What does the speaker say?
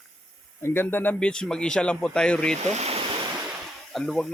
Ang ganda ng beach, mag-isa lang po tayo rito. Ang luwag.